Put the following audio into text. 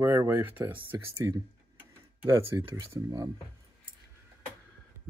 Square wave test, 16. That's an interesting one.